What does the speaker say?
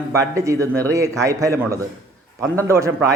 Bud ചെയ്ത് നിറയെ കായ്ഫലമുള്ളത്. 12 വർഷം പ്രായം.